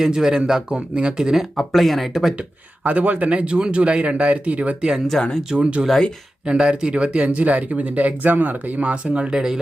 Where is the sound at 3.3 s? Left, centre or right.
Right.